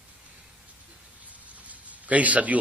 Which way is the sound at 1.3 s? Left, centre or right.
Right.